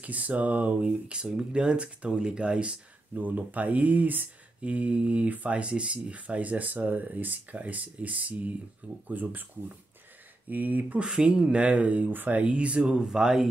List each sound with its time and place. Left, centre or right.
0.0 s speech: right
3.2 s speech: right
4.6 s speech: right
10.5 s speech: right
11.0 s speech: right
12.3 s speech: right; by 13.5 s centre